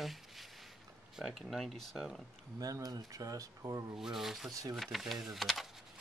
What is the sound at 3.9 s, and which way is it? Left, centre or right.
Speech, centre.